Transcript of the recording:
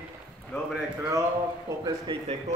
Dobré krok, popleskejte.